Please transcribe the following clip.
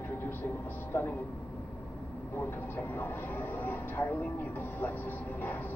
Introducing a stunning work of technology, the entirely new Lexus ES.